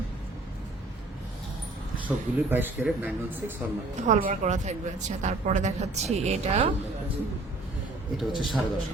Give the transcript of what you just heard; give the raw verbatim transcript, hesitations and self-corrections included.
সবগুলি বাইশ carat nine one six hallmark. Hallmark করা থাকবে। আচ্ছা, তারপরে দেখাচ্ছি এটা। এটা হচ্ছে সাড়ে দশ।